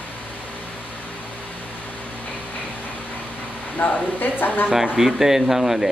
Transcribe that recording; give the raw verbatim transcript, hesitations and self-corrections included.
Nợ đến Tết sang năm. Sang ký tên xong rồi để.